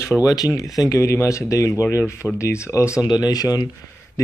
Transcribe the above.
For watching. Thank you very much, Devil Warrior, for this awesome donation.